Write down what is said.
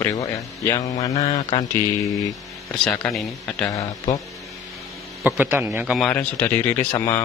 Brewog ya, yang mana akan dikerjakan ini ada box beton yang kemarin sudah dirilis sama